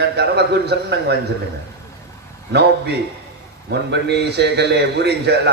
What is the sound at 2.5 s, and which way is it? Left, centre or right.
A man's voice, right.